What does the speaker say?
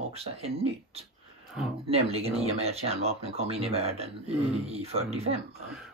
Också är nytt. Nämligen i och med att kärnvapnen kom in i världen i 45.